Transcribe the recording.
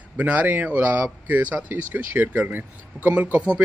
बना रहे हैं और आपके साथ ही इसको शेयर कर रहे हैं। मुकम्मल कफ़ों पे।